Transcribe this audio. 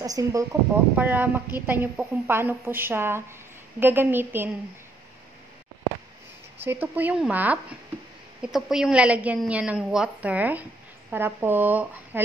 Assemble ko po para makita nyo po kung paano po siya gagamitin. So ito po yung mop. Ito po yung lalagyan niya ng water para po.